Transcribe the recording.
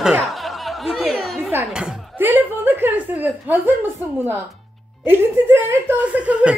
Ya, bir kere, bir saniye. Telefonu karıştıracağız. Hazır mısın buna? Elin titreyerek de olsa kabul.